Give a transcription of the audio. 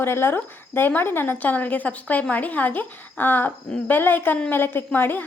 ಅವರೆಲ್ಲರೂ ದಯಮಾಡಿ ನನ್ನ ಚಾನಲ್ಗೆ ಸಬ್ಸ್ಕ್ರೈಬ್ ಮಾಡಿ, ಹಾಗೆ ಬೆಲ್ ಐಕನ್ ಮೇಲೆ ಕ್ಲಿಕ್ ಮಾಡಿ.